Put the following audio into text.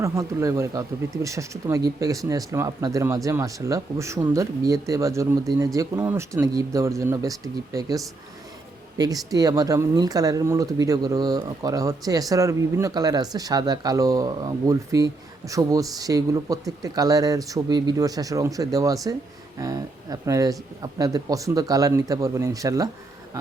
রহমতুল্লাহ বরকাত। পৃথিবীর শ্রেষ্ঠতম গিফট প্যাকেজ নিয়ে আসলাম আপনাদের মাঝে। মাশাআল্লাহ, খুব সুন্দর। বিয়েতে বা জন্মদিনে যে কোনো অনুষ্ঠানে গিফট দেওয়ার জন্য best gift package. প্যাকেজটি আমার নীল কালারের মূলত ভিডিও করা হচ্ছে। এছাড়াও বিভিন্ন কালার আছে, সাদা, কালো, গোলফি, সবুজ, সেইগুলো প্রত্যেকটা কালারের ছবি ভিডিওর শেষের অংশে দেওয়া আছে। আপনাদের পছন্দ কালার নিতে পারবেন ইনশাল্লাহ।